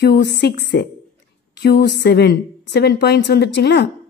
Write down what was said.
Q6, Q7, 7 points வந்துடுச்சுங்களா?